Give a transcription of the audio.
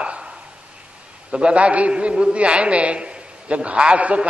तो गधा की इतनी बुद्धि आई नहीं, जब घास तो।